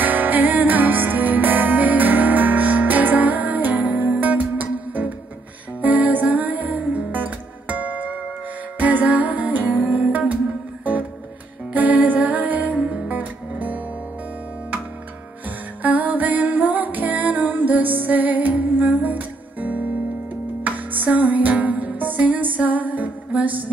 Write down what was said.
And I've still got me as I am, as I am, as I am, as I am. I've been walking on the same road so young since I was.